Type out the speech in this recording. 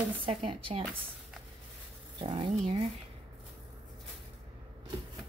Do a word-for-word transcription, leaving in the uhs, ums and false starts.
Second chance drawing here.